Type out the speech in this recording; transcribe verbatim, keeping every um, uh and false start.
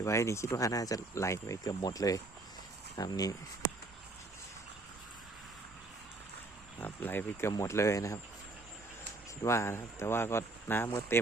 ไว้นี่คิดว่าน่าจะไหลไปเกือบหมดเลย ครับนี่ ครับไหลไปเกือบหมดเลยนะครับ คิดว่านะครับ แต่ว่าก็น้ำก็เต็ม